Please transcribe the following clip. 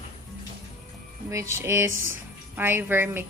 Which is ivermectin.